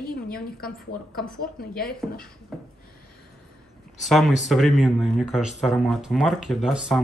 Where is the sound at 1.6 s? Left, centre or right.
Left.